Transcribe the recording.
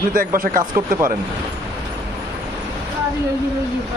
আপনি তো এক বাসায় কাজ করতে পারেন।